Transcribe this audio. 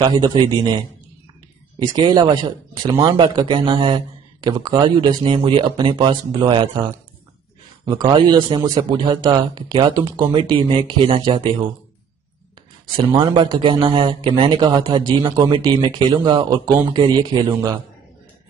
शाहिद अफरीदी ने। इसके अलावा सलमान बट का कहना है कि वकार यूनिस ने मुझे अपने पास बुलवाया था। वकार यूनिस ने मुझसे पूछा था कि क्या तुम कौमी टीम में खेलना चाहते हो। सलमान बट का कहना है कि मैंने कहा था जी मैं कौमी टीम में खेलूंगा और कौम के लिए खेलूंगा।